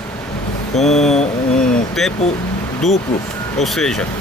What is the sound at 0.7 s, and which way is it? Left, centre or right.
Speech, centre.